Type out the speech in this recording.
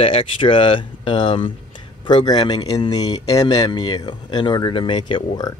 Extra programming in the MMU in order to make it work.